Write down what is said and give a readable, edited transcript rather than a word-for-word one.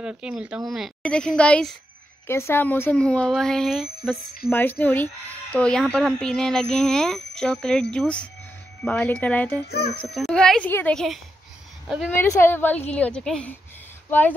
करके मिलता हूँ मैं। देखें गाइस कैसा मौसम हुआ हुआ है, बस बारिश नहीं हो रही। तो यहाँ पर हम पीने लगे हैं चॉकलेट जूस, बाबा लेकर आए थे, तो देख सकते हैं। गाइस ये देखें अभी मेरे सारे बाल गीले हो चुके हैं बारिश।